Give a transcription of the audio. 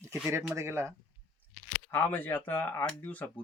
किती रेटमध्ये गेला? हा म्हणजे आता 8 दिवसापूर्वी.